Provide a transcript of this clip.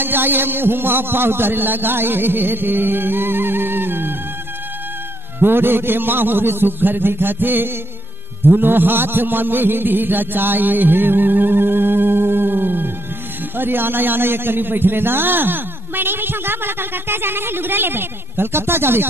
जाए मुंह मा पाउडर लगाए रे। गोरे के माहुर सुघर दिखथे, दोनों हाथ में मेहंदी रचाए हे वो। अरे आना आना, ये कनी बैठ लेना। मैं नहीं बैठूंगा, मोला कलकत्ता जाना है लुगरा लेबर। कलकत्ता जावे?